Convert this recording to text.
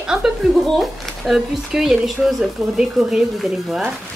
Un peu plus gros, puisqu'il y a des choses pour décorer, vous allez voir.